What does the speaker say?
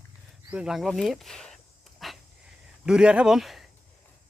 เบื้องหลังรอบนี้ ดูเดือดครับผม